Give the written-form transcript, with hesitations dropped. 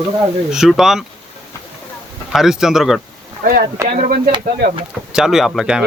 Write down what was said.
Shoot on Harishchandragad. Camera बंद केला, चालू आहे आपला. चालू आहे आपला कॅमेरा.